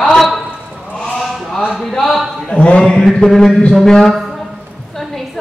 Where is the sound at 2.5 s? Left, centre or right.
Left.